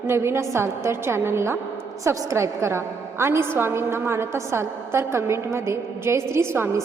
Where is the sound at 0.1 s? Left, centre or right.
Right.